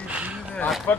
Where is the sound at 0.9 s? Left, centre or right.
Left.